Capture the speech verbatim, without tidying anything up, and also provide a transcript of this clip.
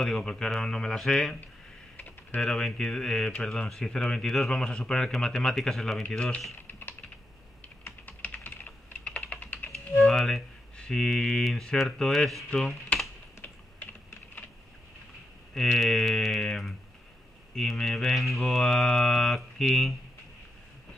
Digo porque ahora no me la sé. cero veinte, eh, perdón, sí, cero veintidós, vamos a suponer que matemáticas es la veintidós. Vale, si inserto esto eh, y me vengo aquí.